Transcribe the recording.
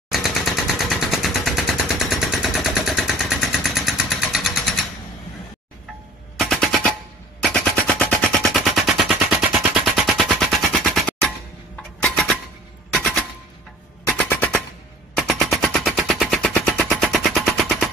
(no speech)